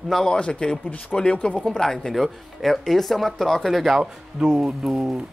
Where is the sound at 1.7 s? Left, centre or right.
Centre.